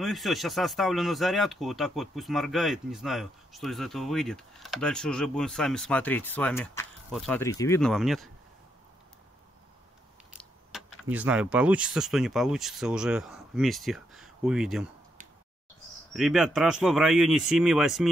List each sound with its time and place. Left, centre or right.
0.0 s speech: centre
11.1 s speech: centre
16.1 s speech: centre